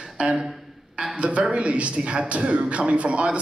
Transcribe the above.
And at the very least, he had two coming from either